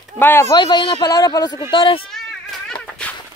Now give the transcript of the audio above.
Vaya, fue, hay unas palabras para los suscriptores.